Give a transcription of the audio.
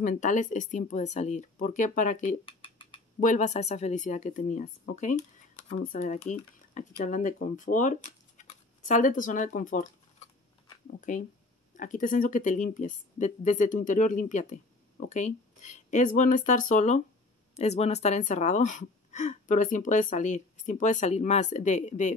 Mentales, es tiempo de salir. ¿Por qué? Para que vuelvas a esa felicidad que tenías, ¿ok? Vamos a ver aquí. Aquí te hablan de confort. Sal de tu zona de confort, ¿ok? Aquí te siento que te limpies. Desde tu interior, límpiate, ¿ok? Es bueno estar solo, es bueno estar encerrado, pero es tiempo de salir. Es tiempo de salir más, de